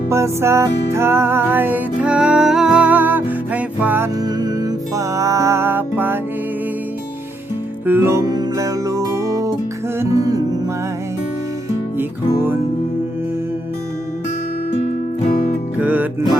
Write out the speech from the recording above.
ปสรรคทายท้าให้ฟันฝ่าไป ล้มแล้วลุกขึ้นใหม่ อีกคน เกิดมา